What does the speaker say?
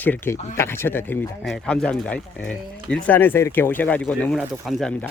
이렇게 있다 가셔도 됩니다. 예, 감사합니다. 예, 일산에서 이렇게 오셔가지고 너무나도 감사합니다.